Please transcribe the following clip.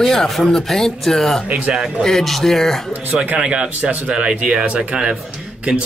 Yeah, from the paint edge there. So I kind of got obsessed with that idea as I kind of continued.